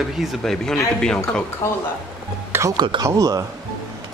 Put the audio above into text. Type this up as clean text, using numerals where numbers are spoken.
He's a baby. He don't need to be on Coca-Cola. Coca-Cola?